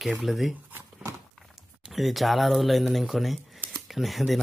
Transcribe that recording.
Cable ఇది. ఇది చాలా రోజులు అయింది నేను కొని, కానీ దీని.